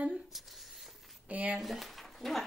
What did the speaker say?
And oh, I